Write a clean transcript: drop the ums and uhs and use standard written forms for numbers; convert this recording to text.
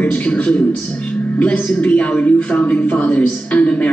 Concludes. Blessed be our new founding fathers and America.